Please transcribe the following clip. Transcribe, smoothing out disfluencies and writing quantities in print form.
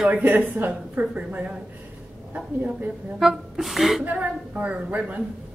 I guess on the periphery of my eye. Yep. Oh. There's another one, or a red one.